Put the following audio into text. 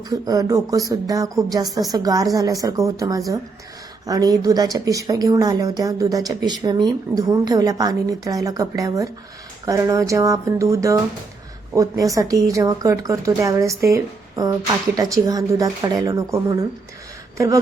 डोकंसुद्धा खूप जास्त असं गार झाल्यासारखं होतं माझं. आणि दुधाच्या पिशव्या घेऊन आल्या होत्या. दुधाच्या पिशव्या मी धुवून ठेवल्या पाणी नितळायला कपड्यावर, कारण जेव्हा आपण दूध ओतण्यासाठी जेव्हा कट करतो त्यावेळेस ते पाकिटाची घाण दुधात पडायला नको म्हणून. तर बघ.